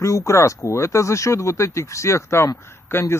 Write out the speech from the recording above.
Приукраску. Это за счет вот этих всех там.